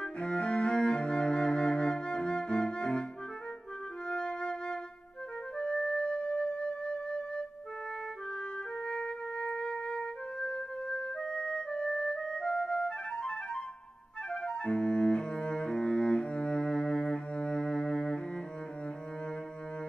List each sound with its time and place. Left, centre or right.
0.0 s music: left
4.1 s music: left
8.8 s music: left
14.3 s cello: left